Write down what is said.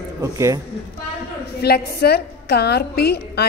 Okay. Flexor carpi.